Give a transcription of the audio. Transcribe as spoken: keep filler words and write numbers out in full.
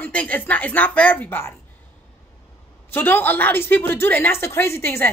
Things. It's not, it's not for everybody. So don't allow these people to do that. And that's the crazy thing is that